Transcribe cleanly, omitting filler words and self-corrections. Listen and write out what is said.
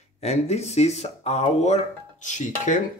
And this is our chicken.